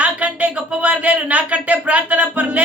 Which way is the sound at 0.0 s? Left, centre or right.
Right.